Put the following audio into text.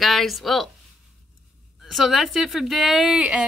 Guys, well, so that's it for today.